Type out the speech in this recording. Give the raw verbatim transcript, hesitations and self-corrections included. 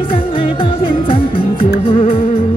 相爱到天长地久。